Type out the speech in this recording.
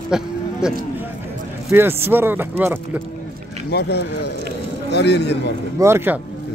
فيها الصفر والأحمر. ماركة طاليانيه الماركة. ماركة.